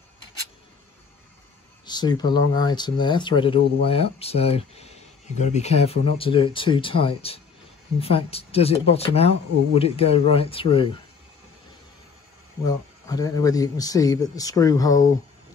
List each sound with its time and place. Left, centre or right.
1.9 s speech: centre
12.6 s speech: centre